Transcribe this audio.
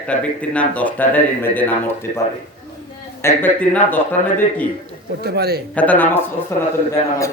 একটা ব্যক্তির নাম 10টা ডায়েরির মধ্যে নাম উঠতে পারে। এক ব্যক্তির নাম 10টার মধ্যে কি পড়তে পারে? হ্যাঁ, নামাজ পড়ছে না, তাহলে বেনামাজি।